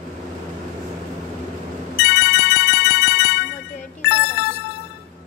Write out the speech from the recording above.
(no speech)